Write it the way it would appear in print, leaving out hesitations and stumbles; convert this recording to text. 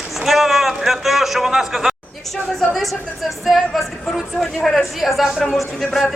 Слово для того, щоб вона сказала. Якщо ви залишите це все, вас відберуть сьогодні гаражі, а завтра можуть відібрати.